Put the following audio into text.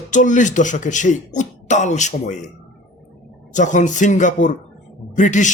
চল্লিশ দশকের সেই উত্তাল সময়ে যখন সিঙ্গাপুর ব্রিটিশ।